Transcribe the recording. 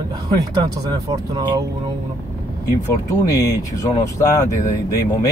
Ogni tanto se ne fortunava uno. Infortuni ci sono stati dei momenti.